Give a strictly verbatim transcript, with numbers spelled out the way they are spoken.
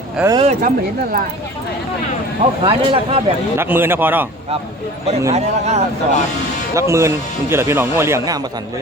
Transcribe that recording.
เออจำเห็นนั่นล่ะเขาขายในราคาแบบนี้ ลักหมื่นนะพอเนาะ ครับบ่ได้ขายในราคาตลาด ลักหมื่นมึงกี่ล่ะพี่น้องง้อเลี้ยงงามมาสั่นเลย